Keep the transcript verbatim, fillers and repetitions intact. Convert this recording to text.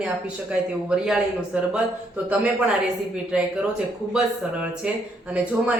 આપી શકાય તેવું વરિયાળીનું શરબત. તો તમે પણ આ રેસીપી ટ્રાય કરો, જે ખૂબ જ સરળ છે. અને જો મારી